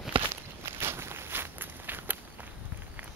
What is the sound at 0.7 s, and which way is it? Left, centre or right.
Walk, right.